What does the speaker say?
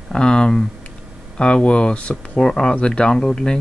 I will support all the download links.